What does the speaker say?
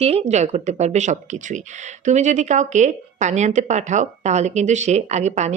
দিয়ে জয় করতে পারবে সব কিছুই। তুমি যদি কাউকে পানি আনতে পাঠাও, তাহলে কিন্তু সে আগে পানি